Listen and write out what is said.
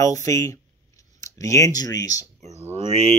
Healthy. The injuries really.